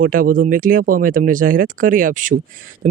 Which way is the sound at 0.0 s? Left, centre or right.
Right.